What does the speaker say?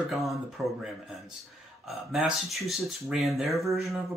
Gone, the program ends. Massachusetts ran their version of a